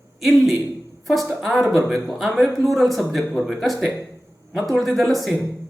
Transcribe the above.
ಇಲ್ಲಿ first R ಬರಬೇಕು, ಆಮೇಲೆ ಪ್ಲೂರಲ್ ಸಬ್ಜೆಕ್ಟ್ ಬರಬೇಕು ಅಷ್ಟೇ. ಮತ್ತು ಉಳಿದಿದ್ದೆಲ್ಲ ಸೇಮ್.